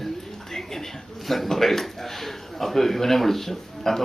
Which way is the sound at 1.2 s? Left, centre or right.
Centre.